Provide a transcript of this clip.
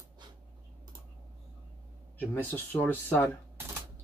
Je mets ça sur le sale.